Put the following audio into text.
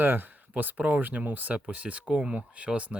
Все по-справжньому, все по сільському. Щас.